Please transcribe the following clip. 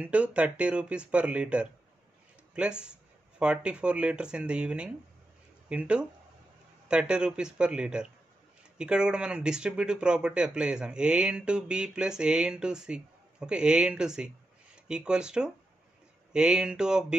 Into 30 rupees per litre plus 44 litres in the evening into 30 rupees per litre. ఇక్కడ కూడా మనం distributive property apply చేసాం. A into B plus A into C, okay, A into C equals to A into of B.